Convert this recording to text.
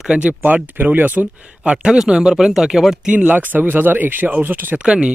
शेतकऱ्यांची पाठ फिरवली असून 28 नोव्हेंबरपर्यंत केवळ 3,26,168 शेतकऱ्यांनी.